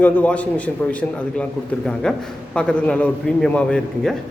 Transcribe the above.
இங்கே வந்து washing machine provision அதுக்கெல்லாம் கொடுத்துருக்காங்க. பார்க்குறதுக்கு நல்ல ஒரு ப்ரீமியமாகவே இருக்குங்க.